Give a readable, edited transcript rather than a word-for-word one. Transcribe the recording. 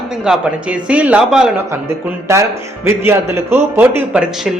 ఆనందంగా పనిచేసి లాభాలను అందుకుంటారు. విద్యార్థులకు పోటీ పరీక్షల్లో